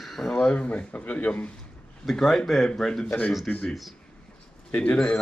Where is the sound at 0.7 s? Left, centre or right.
Left.